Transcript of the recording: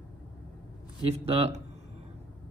If the